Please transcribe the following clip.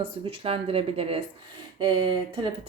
Nasıl güçlendirebiliriz? Telepatik.